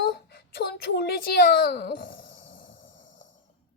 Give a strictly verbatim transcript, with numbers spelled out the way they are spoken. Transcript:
전 졸리지 않...